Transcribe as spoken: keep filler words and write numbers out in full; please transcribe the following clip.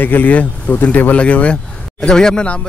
के लिए दो तीन टेबल लगे हुए हैं। अच्छा भैया अपना नाम?